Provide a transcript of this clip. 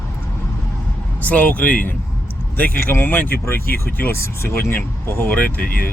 Слава Україні! Декілька моментів, про які хотілося б сьогодні поговорити і